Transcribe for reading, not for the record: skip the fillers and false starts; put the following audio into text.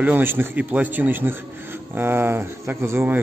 Пленочных и пластиночных, так называемых.